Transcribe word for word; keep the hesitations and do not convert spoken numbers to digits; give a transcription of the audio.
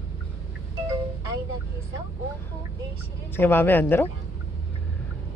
아이나비에서 오후 네 시를 제가 마음에 안 들어?